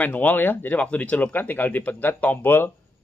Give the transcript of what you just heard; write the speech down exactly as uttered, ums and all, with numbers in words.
Manual ya. Jadi waktu dicelupkan tinggal dipencet tombol.